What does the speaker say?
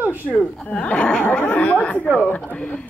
Shoot. A few months ago.